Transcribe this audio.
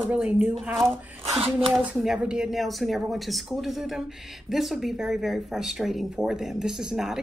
Really knew how to do nails, who never did nails, who never went to school to do them, this would be very, very frustrating for them. This is not a